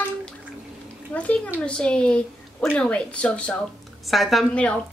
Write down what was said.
I think I'm going to say, oh no, wait, so-so. Side thumb? Middle.